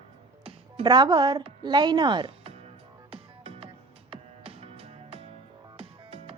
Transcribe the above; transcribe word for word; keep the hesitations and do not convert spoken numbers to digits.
Drawer liner.